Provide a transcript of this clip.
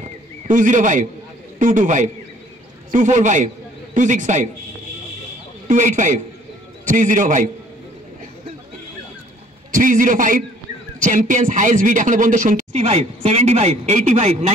205, 225, 245, 265, 285, 305, 305। Champions highest bid এখনো পর্যন্ত 65, 75, 85।